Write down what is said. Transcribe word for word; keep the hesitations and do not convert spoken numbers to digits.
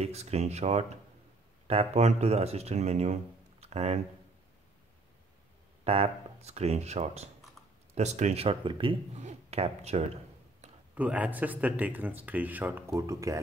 Take screenshot, tap onto the assistant menu and tap screenshots. The screenshot will be captured. To access the taken screenshot, go to gallery.